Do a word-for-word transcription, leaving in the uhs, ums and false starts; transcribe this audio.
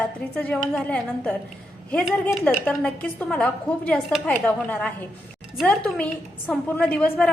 रात्रीचं जेवण झाल्यानंतर हे जर घेतलं तर नक्कीच तुम्हाला खूप जास्त फायदा होणार आहे. जर तुम्ही संपूर्ण दिवसभर.